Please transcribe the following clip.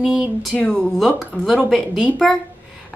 Need to look a little bit deeper.